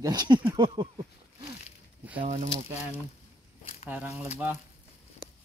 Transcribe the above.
3 kilo. Kita menemukan sarang lebah.